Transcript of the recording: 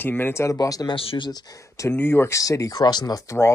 Minutes out of Boston, Massachusetts to New York City, crossing the